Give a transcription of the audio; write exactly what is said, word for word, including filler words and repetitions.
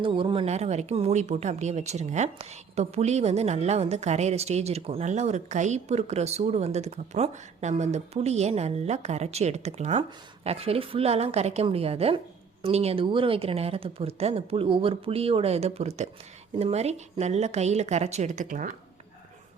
ஒரு மணி நேரம் வரைக்கும் மூடி போட்டு அப்படியே வச்சுருங்க. இப்போ புளி வந்து நல்லா வந்து கரையிற ஸ்டேஜ் இருக்கும். நல்லா ஒரு கை பொறுக்கிற சூடு வந்ததுக்கப்புறம் நம்ம அந்த புளியை நல்லா கரைச்சி எடுத்துக்கலாம். ஆக்சுவலி ஃபுல்லாலாம் கரைக்க முடியாது. நீங்கள் அது ஊற வைக்கிற நேரத்தை பொறுத்து, அந்த புளி ஒவ்வொரு புளியோட இதை பொறுத்து இந்த மாதிரி நல்லா கையில் கரைச்சி எடுத்துக்கலாம்.